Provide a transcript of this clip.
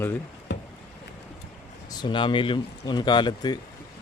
സുനാമിയിലും മുൻകാലത്ത്.